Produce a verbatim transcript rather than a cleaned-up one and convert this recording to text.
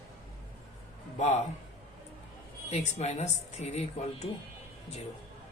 বা x minus three equal to zero.